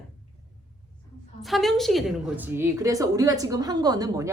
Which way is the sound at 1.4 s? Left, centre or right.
Centre.